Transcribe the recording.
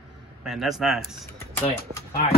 Man, that's nice. So yeah. All right.